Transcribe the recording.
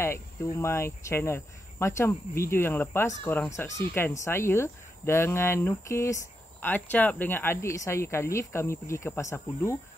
Back to my channel. Macam video yang lepas, korang saksikan saya dengan Nukis, Acap dengan adik saya Khalif, kami pergi ke Pasar Pudu.